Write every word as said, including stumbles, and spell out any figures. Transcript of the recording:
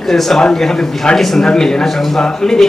सवाल यहाँ पे बिहार के संदर्भ में लेना चाहूँगा। हमने देखा।